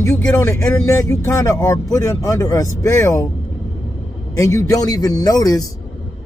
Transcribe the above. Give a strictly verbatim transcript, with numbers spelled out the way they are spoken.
You get on the internet, you kind of are put in under a spell and you don't even notice.